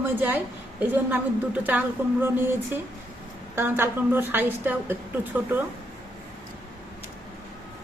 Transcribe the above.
যায়, এই জন্য আমি দুটো চাল কুমড়ো নিয়েছি, কারণ চাল কুমড়োর সাইজটাও একটু ছোট।